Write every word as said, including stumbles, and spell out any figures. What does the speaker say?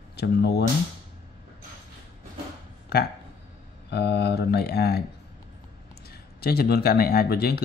ចំនួនករណីអាចអញ្ចឹងចំនួនករណីអាចរបស់យើង។